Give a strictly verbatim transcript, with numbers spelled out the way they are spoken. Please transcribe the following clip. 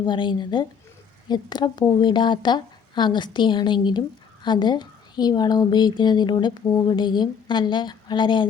പറയുന്നത്. എത്ര പൂവിടാത്ത അഗസ്തിയാണെങ്കിലും അത് ഈ വളം ഉപയോഗിക്കുന്നതിലൂടെ പൂവിടുകയും നല്ല വളരെയധികം.